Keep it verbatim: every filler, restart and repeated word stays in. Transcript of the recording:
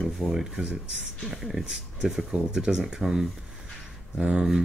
Avoid because it's it's difficult. It doesn't come um,